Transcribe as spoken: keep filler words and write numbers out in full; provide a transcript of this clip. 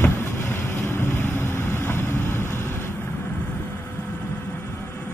(no speech)